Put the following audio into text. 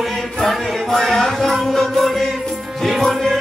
প্রাণের মায়া সঙ্গ করে জীবনের।